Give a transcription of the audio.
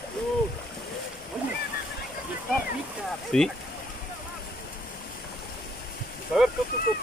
Oye, y está rica. Sí. A ver, tú.